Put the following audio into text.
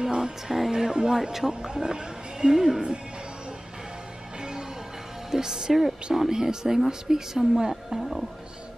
Latte white chocolate. The syrups aren't here, so they must be somewhere else.